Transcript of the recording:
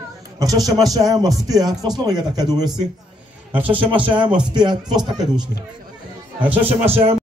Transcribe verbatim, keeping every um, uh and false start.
אני חושב שמה שהיה מפתיע, תפוס לו רגע את הכדור יוסי. אני חושב שמה שהיה מפתיע, תפוס את הכדור שלי. אני חושב שמה שהיה